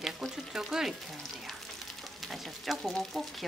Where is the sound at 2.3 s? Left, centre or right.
Centre.